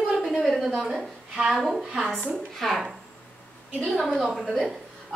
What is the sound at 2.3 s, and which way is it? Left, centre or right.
Speech, centre.